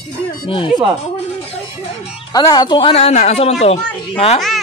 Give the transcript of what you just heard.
Diba? Ana, atong ana, asa man to? Ha?